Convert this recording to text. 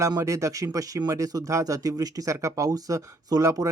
दक्षिण पश्चिममध्ये सुद्धा आज अतिवृष्टीसारखा पाऊस सोलापूर.